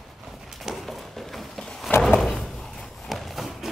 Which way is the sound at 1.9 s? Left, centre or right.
Left.